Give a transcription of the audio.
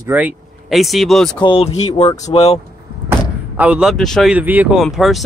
Great. AC blows cold, heat works well. I would love to show you the vehicle in person.